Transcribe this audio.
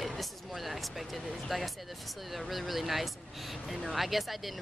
This is more than I expected. Like I said, the facilities are really, really nice, and I guess I didn't.